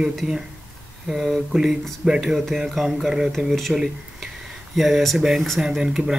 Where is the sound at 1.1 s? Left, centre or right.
Centre.